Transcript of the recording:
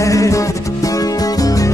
(no speech)